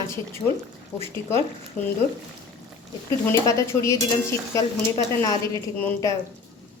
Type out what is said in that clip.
মাছের ঝোল, পুষ্টিকর, সুন্দর। একটু ধনে পাতা ছড়িয়ে দিলাম, শীতকাল, ধনে পাতা না দিলে ঠিক মনটা।